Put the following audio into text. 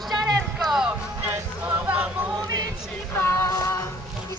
Ziarenko, te słowa mówi ci Pan.